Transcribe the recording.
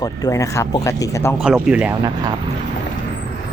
กฎด้วยนะครับ ปกติก็ต้องเคารพอยู่แล้วนะครับ